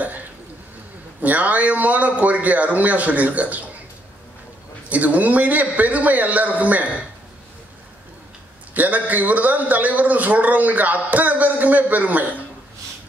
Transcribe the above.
நியாயமான கோரிக்கை அருமையா சொல்லியிருக்கார். இது உண்மையிலேயே பெருமை எல்லாருக்குமே. எனக்கு இவர்தான் தலைவர்னு சொல்றவங்களுக்கு அத்தனை பேருக்குமே பெருமை.